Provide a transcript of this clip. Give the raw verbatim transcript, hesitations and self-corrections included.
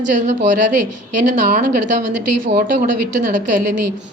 ചെയ്തെന്ന് പോരാതെ എന്നെ നാണം കെടുത്താൻ വന്നിട്ട് ഈ ഫോട്ടോ കൂടെ വിറ്റ് നടക്കുകയല്ലേ നീ?